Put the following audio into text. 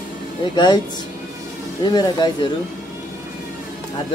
ए guys, ए मेरा गाइजहरू, आज।